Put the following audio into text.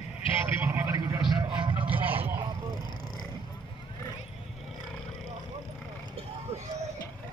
Chaudhry Muhammad Ali Gujjar Sahib of Nathowal.